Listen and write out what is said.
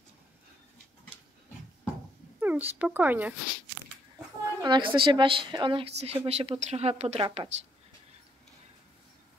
Spokojnie. Ona chce chyba się trochę podrapać.